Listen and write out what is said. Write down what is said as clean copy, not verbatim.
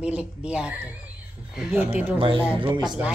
Bilik dia tu. Pergi tidur lah tempat lain.